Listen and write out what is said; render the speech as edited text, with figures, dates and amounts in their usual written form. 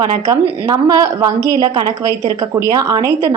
வணக்கம். நம்ம வங்கியில் கணக்கு வைத்திருக்கக்கூடிய அனைத்து